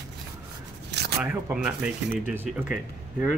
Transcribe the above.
I hope I'm not making you dizzy. Okay,